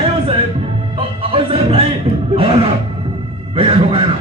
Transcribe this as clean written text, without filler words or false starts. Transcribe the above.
हो साहेब, अहो साहेब, नाही. हवालदार, बेड्या ठोका यांना.